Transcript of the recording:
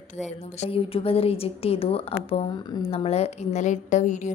ഇട്ടതായിരുന്നു. പക്ഷേ യൂട്യൂബ് അത് റിജക്റ്റ് ചെയ്തു. അപ്പം നമ്മൾ ഇന്നലെ ഇട്ട വീഡിയോ.